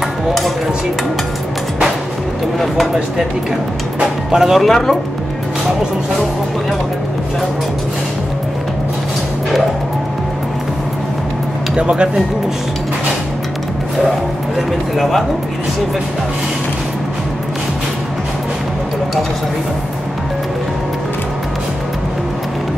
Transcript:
Como un volcancito que tome una forma estética. Para adornarlo vamos a usar un poco de aguacate de cuchara, por favor. De aguacate en cubos, previamente lavado y desinfectado. Lo colocamos arriba.